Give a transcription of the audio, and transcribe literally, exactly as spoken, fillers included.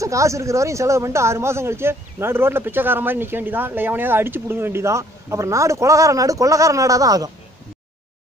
காசு இருக்கிற வரையும் செலவு பண்ணிட்டு ஆறு மாதம் கழிச்சு நடு ரோட்டில் பிச்சைக்கார மாதிரி நிற்க வேண்டியதான், இல்லை எவனையாவது அடிச்சு பிடுங்க வேண்டியதான். அப்புறம் நாடு கொலகார நாடு, கொள்ளக்கார நாடாக தான் ஆகும்.